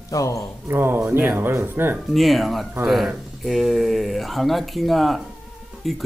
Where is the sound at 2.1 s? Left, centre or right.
Centre.